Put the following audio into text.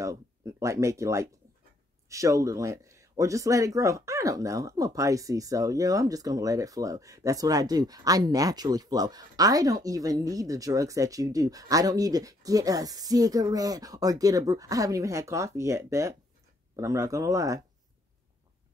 Like make it like shoulder length, or just let it grow. I don't know. I'm a Pisces, so, you know, I'm just going to let it flow. That's what I do. I naturally flow. I don't even need the drugs that you do. I don't need to get a cigarette or get a brew. I haven't even had coffee yet, bet. But I'm not going to lie.